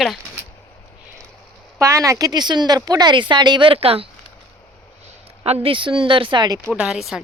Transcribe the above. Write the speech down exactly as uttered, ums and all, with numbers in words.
पहा ना, किती सुंदर पुढारी साडी बर का. अगदी सुंदर साडी, पुढारी साडी.